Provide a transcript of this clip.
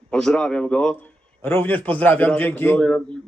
Pozdrawiam go. Również pozdrawiam, dzięki.